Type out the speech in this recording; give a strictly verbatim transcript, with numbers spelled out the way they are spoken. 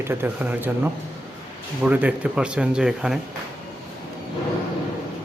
এটা দেখানোর জন্য। বোর্ডে দেখতে পাচ্ছেন যে এখানে।